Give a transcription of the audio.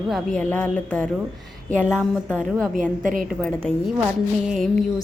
అవి ఎలా అల్లుతారు, ఎలా అమ్ముతారు, అవి ఎంత రేటు పడతాయి, వాటిని ఏం యూస్.